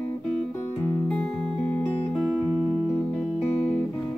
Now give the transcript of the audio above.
(no speech)